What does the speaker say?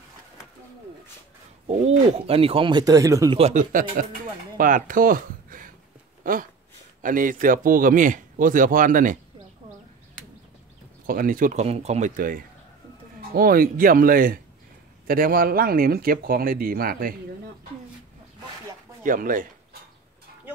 โอ้ อันนี้ของใบเตยล้วนๆ ใบเตยล้วนๆ เลย ปาดโธ่ เอ้า อันนี้เสื้อปูก็มี โอ้ เสื้อพรตัวนี้ เสื้อพร ของอันนี้ชุดของใบเตย โอ้ย เยี่ยมเลย แสดงว่าลังนี่มันเก็บของได้ดีมากเลย ดีแล้วเนาะ บ่เปียกบ่ เยี่ยมเลย ย